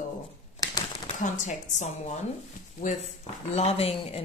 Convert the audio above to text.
Contact someone with loving.